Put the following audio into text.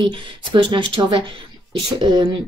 społecznościowe.